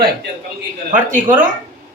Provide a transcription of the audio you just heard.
ફરતી કરો.